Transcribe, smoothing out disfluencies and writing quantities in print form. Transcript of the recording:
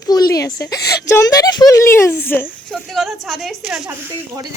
ফুল নিয়ে আসে, চন্দনী ফুল নিয়ে আসছে। সত্যি কথা, ছাদে এসেছি না, ছাদের থেকে ঘরে।